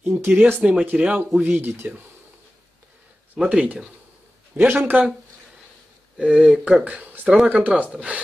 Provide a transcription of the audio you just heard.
Интересный материал увидите. Смотрите. Вешенка, как страна контрастов.